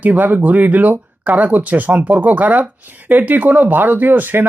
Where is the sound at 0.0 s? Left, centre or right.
Right.